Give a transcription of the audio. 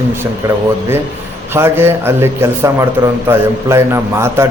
Mission ಕಡೆ ಹೋದ್ವಿ. ಹಾಗೆ ಅಲ್ಲಿ ಕೆಲಸ ಮಾಡ್ತಿರೋಂಥ ಎಂಪ್ಲಾಯ್ನ ಮಾತಾಡಿ.